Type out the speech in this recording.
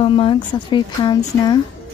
Mugs are £3 now.